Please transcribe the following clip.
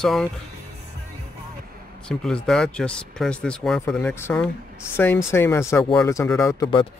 Song. Simple as that. Just press this one for the next song. Same as a wireless Android Auto, but